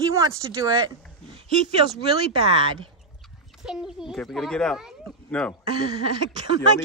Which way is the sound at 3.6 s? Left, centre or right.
Centre.